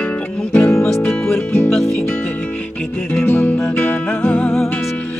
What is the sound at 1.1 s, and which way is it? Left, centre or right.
Music, centre.